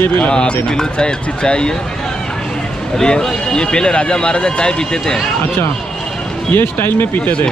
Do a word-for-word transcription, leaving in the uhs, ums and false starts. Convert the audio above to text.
हाँ, ये भी लगा देना। आप पी लो चाय, अच्छी चाय है। और ये ये पहले राजा महाराजा चाय पीते थे। अच्छा, ये स्टाइल में पीते थे।